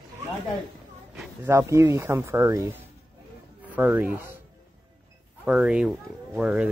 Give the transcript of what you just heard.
This is how people become furries. Furries. Furry worthy.